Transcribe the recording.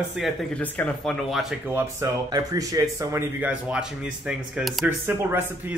Honestly, I think it's just kind of fun to watch it go up, so I appreciate so many of you guys watching these things because they're simple recipes.